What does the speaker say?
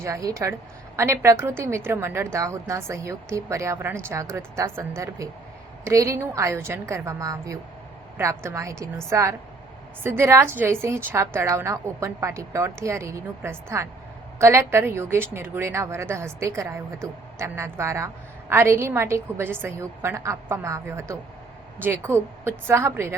હેઠળ અને પ્રકૃતિ મિત્ર મંડળ દાહોદના સહયોગથી પર્યાવરણ જાગૃતતા સંદર્ભે રેલીનું આયોજન કરવામાં આવ્યું. પ્રાપ્ત માહિતી અનુસાર, સિદ્ધરાજ જયસિંહ છાપ તળાવના ઓપન પાર્ટી પ્લોટથી આ રેલીનું પ્રસ્થાન કલેક્ટર યોગેશ નિરગુડેના વરદ હસ્તે કરાયું હતું. તેમના દ્વારા આ રેલી માટે ખૂબ જ સહયોગ પણ આપવામાં આવ્યો હતો, જે ખૂબ ઉત્સાહપ્રેરક.